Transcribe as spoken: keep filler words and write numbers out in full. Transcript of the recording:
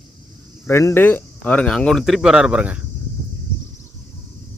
ரெண்டு பாருங்க, அங்கே ஒன்று திருப்பி வராரு பாருங்க.